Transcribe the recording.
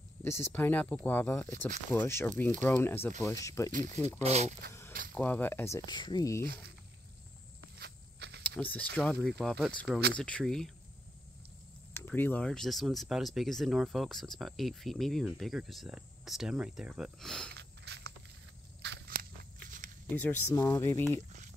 This is pineapple guava. It's a bush, or being grown as a bush, but you can grow guava as a tree. That's the strawberry guava. It's grown as a tree. Pretty large. This one's about as big as the Norfolk, so it's about 8 feet, maybe even bigger because of that stem right there. But these are small baby.